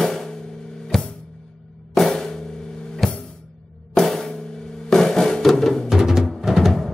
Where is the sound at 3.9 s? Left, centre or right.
Centre.